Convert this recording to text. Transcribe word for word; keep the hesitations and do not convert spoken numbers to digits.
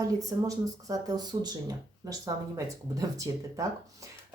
Це, можна сказати, осудження. Ми ж з вами німецьку будемо вчити, так?